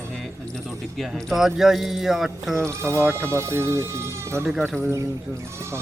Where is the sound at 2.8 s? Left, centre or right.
Right.